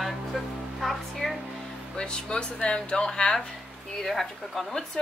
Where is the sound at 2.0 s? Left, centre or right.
Left.